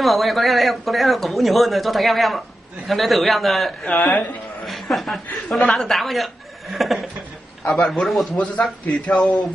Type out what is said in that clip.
Mà có lẽ là cổ vũ nhiều hơn là cho thằng em ạ. Thằng đệ tử em là đấy. Nó đá được 8 anh ạ. À, bạn vốn là một thủ môn xuất sắc thì theo.